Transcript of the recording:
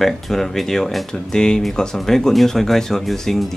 Back to the video, and today we got some very good news for you guys who are using the